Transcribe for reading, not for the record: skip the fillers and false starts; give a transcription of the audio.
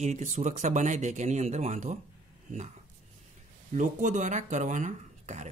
એ રીતે સુરક્ષા બનાવી દે કે એની અંદર વાંધો ના. લોકો દ્વારા કરવાના કાર્યો.